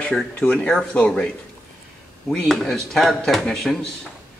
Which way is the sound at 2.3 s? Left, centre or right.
Centre.